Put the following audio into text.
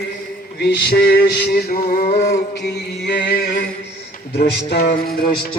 विशेषिलोकीये दृष्टां दृष्ट।